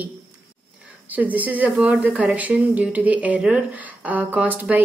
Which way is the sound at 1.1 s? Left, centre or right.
Right.